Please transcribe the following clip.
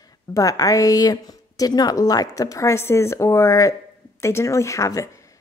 But I did not like the prices, or they didn't really have